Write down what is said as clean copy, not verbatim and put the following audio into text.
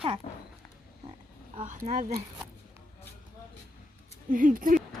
Ha. Ah, nerede?